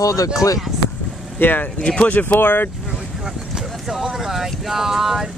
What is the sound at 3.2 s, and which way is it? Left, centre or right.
Speech, centre.